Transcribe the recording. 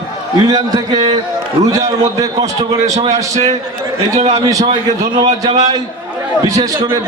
Union থেকে রোজার মধ্যে কষ্ট করে সবাই আসছে, এই জন্য আমি সবাইকে ধন্যবাদ জানাই। বিশেষ করে।